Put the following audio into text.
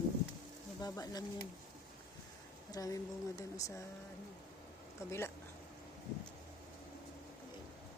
Mababa lang yan. Maraming bunga dun sa ano, kabila.